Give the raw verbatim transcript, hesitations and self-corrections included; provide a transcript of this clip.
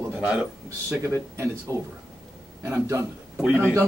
And I don't, I'm sick of it, and it's over. And I'm done with it. And I'm What do you mean? done.